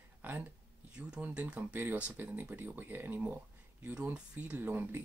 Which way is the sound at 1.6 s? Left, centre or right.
Right.